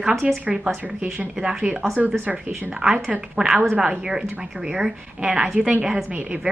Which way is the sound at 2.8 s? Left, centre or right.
Right.